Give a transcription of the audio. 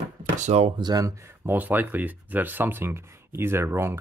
So then most likely there's something either wrong.